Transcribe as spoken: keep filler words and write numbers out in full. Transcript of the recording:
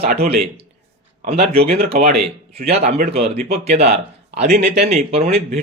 आठवले, आमदार जोगेंद्र कवाडे, सुजात आंबेडकर, दीपक केदार आदी नेत्यांनी परभणीत भेट.